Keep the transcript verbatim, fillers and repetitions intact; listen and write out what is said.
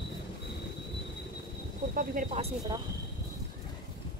खुरपा भी मेरे पास नहीं पड़ा।